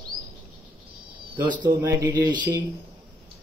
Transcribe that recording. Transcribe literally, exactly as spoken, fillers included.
दोस्तों, मैं D D ऋषि।